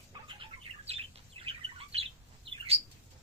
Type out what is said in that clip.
(no speech)